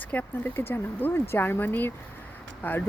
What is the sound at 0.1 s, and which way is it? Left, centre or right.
Speech, left.